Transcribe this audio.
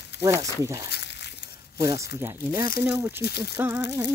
What else we got? What else we got? You never know what you can find.